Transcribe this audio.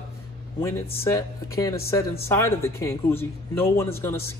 When it's set, a can is set inside of the can koozie, no one is going to see.